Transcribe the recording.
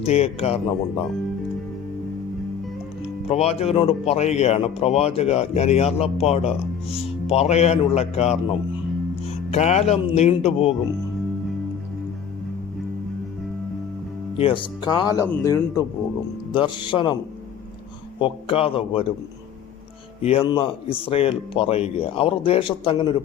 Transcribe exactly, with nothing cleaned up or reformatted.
പ്രത്യേക കാരണമുണ്ട്. പ്രവാചകനോട് പറയുകയാണ്, പ്രവാചക, ഞാൻ ഈ അരുളപ്പാട് പറയാനുള്ള കാരണം കാലം നീണ്ടുപോകും. യെസ്, കാലം നീണ്ടുപോകും, ദർശനം ഒക്കാതെ വരും എന്ന് ഇസ്രയേൽ പറയുക. അവർ ദേശത്ത് അങ്ങനെ ഒരു